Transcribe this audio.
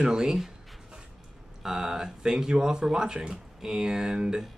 Thank you all for watching, and